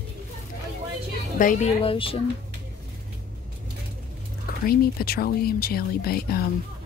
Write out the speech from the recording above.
Baby lotion. Creamy petroleum jelly.